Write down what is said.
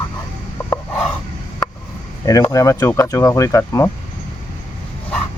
এরকম করে আমরা চৌকা চৌকা করে কাটবো।